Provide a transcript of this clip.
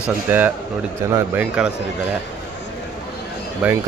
ಸಂತೆ ನೋಡಿ, ಜನ ಭಯಂಕರ ಸೇರಿದ್ದಾರೆ, ಭಯಂಕರ.